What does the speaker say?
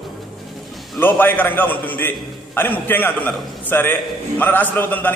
లోపాయకరంగా ఉంటుంది అని ముఖ్యంగా అంటున్నారు. సరే, మన రాష్ట్ర ప్రభుత్వం దానికి